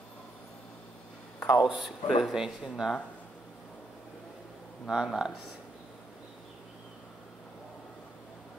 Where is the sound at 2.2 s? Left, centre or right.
Centre.